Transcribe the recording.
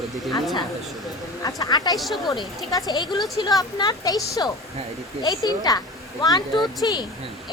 আচ্ছা আচ্ছা, 2800 করে, ঠিক আছে। এইগুলো ছিল আপনার 2300। হ্যাঁ, এই তিনটা 1 2 3।